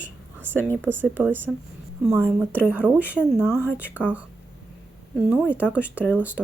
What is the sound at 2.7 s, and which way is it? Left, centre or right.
Speech, centre.